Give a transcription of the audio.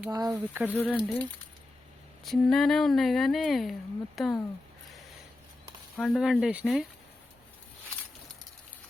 Wow, ఇక్కడ చూడండి, చిన్ననే ఉన్నాయి కానీ మొత్తం పండు పండేసినాయి.